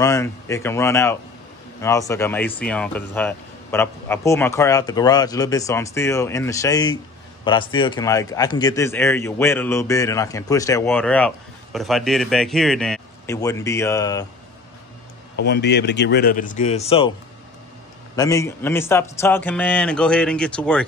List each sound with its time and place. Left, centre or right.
0.0 s a man's voice: centre
15.3 s a man's voice: left
18.1 s a man's voice: centre